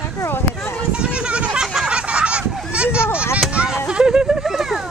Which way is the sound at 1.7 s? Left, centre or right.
Centre.